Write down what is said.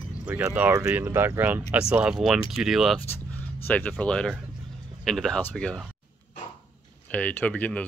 We got the RV in the background. I still have one QD left. Saved it for later. Into the house we go. Hey, Toby getting those.